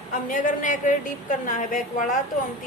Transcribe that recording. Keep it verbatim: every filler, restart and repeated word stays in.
हमने अगर नेक डीप करना है बैक वाला तो हम।